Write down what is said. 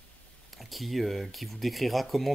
qui vous décrira comment